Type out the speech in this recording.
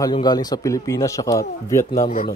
Yung galing sa Pilipinas tsaka Vietnam, ganun.